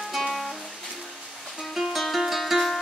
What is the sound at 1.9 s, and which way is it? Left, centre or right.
Music, centre.